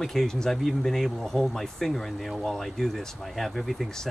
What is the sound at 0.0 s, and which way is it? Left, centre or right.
Speech, centre.